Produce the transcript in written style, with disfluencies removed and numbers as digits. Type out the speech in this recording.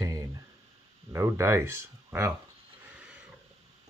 No dice. Wow.